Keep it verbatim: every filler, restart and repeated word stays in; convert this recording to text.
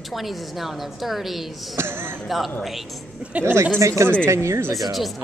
twenties is now in their thirties. I'm like, oh, great. It was like ten, because it was ten years ago. This is just.